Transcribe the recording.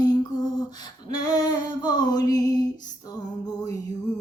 В неволі з тобою.